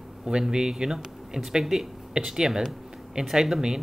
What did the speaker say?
When we inspect the HTML inside the main,